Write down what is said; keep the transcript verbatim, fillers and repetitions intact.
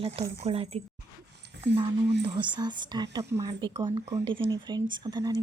ಎಲ್ಲ ತೊಳ್ಕೊಳತ್ತಿದ್ದೆ. ನಾನು ಒಂದು ಹೊಸ ಸ್ಟಾರ್ಟಪ್ ಮಾಡಬೇಕು ಅಂದ್ಕೊಂಡಿದ್ದೀನಿ ಫ್ರೆಂಡ್ಸ್. ಅದನ್ನು.